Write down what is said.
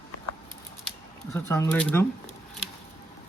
असं चांगलं एकदम.